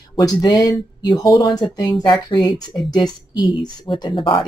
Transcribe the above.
which then you hold on to things that creates a dis-ease within the body.